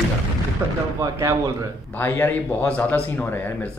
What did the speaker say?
क्या बोल रहा है भाई यार, ये बहुत ज्यादा सीन हो रहा है यार मेरे।